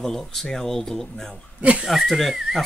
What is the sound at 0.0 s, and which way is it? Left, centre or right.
Speech, centre.